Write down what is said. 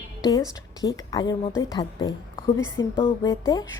Test ঠিক আগের মতোই থাকবে। খুবই সিম্পল ওয়েতে।